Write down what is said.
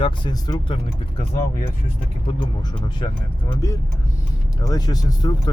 Як це інструктор не підказав, я щось таки подумав, що навчальний автомобіль, але щось інструктор.